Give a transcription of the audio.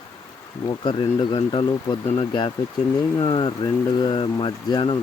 ఒక 2 గంటలు పొద్దున్న గ్యాప్ ఇచ్చింది. ఇంకా మధ్యాహ్నం.